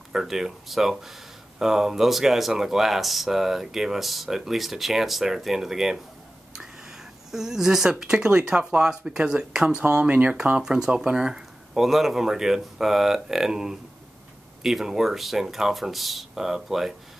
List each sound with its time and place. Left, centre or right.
0.1 s speech: centre